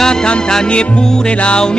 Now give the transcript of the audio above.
Tant'anni eppure la.